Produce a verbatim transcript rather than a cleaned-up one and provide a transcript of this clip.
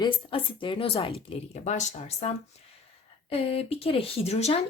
Asitlerin özellikleriyle başlarsam, bir kere hidrojen